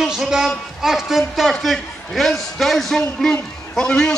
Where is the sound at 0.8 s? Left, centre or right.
Centre.